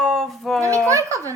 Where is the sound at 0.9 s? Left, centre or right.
Right.